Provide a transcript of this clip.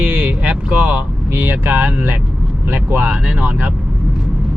แอปก็มีอาการ lag lag กว่าแน่นอนครับ